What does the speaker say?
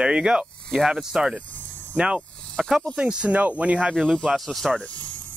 There you go. You have it started. Now, a couple things to note when you have your LoopLasso started.